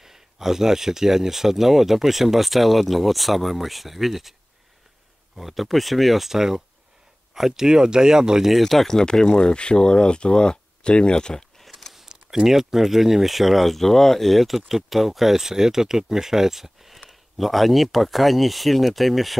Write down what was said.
А значит, я не с одного, допустим, поставил одну, вот самая мощная, видите? Вот, допустим, я оставил. От нее до яблони и так напрямую всего раз, два, 3 метра. Нет, между ними еще раз, два, и этот тут толкается, и этот тут мешается. Но они пока не сильно-то и мешают.